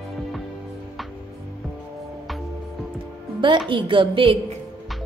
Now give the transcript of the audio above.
B I G big.